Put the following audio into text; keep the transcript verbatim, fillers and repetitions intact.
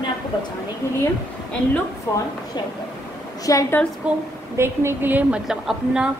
आप को बचाने के लिए, and look for shelter, shelters को देखने के लिए, मतलब अपना।